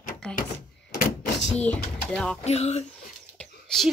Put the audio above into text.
Guys, she